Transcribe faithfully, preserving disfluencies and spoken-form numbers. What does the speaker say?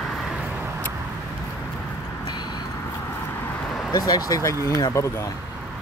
This actually tastes like you're eating a bubble gum.